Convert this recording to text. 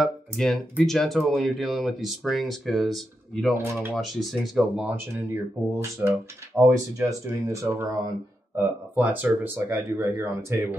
Again, be gentle when you're dealing with these springs because you don't want to watch these things go launching into your pool. So always suggest doing this over on a flat surface like I do right here on a table.